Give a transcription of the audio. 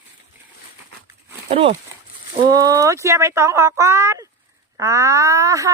ไปดู โอ้ย เคลียร์ใบตองออกก่อน